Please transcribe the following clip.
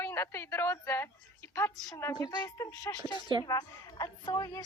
Na tej drodze i patrzy na mnie, to jestem przeszczęśliwa. A co